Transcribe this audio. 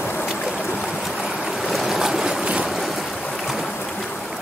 (no speech)